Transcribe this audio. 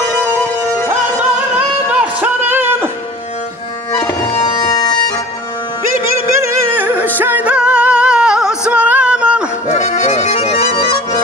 Pərvanə bağçanın bir şeydası var aman.